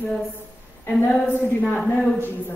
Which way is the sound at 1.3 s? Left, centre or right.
Left.